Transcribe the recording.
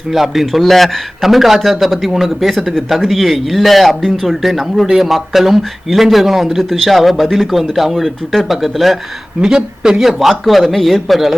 அப்படின்னு சொல்ல, தமிழ் கலாச்சாரத்தை பற்றி உனக்கு பேசுறதுக்கு தகுதியே இல்லை அப்படின்னு சொல்லிட்டு நம்மளுடைய மக்களும் இளைஞர்களும் வந்துட்டு த்ரிஷாவை பதிலுக்கு வந்துட்டு அவங்களுடைய ட்விட்டர் பக்கத்தில் மிகப்பெரிய வாக்குவாதமே ஏற்படுற அளவுக்கு.